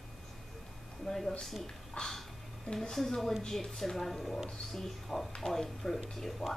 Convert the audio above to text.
I'm gonna go see. And this is a legit survival world. See, I'll even prove it to you. Watch.